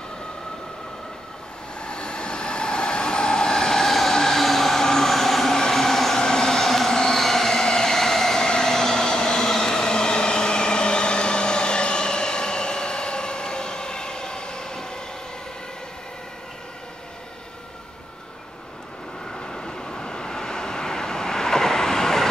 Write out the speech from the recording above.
(no speech)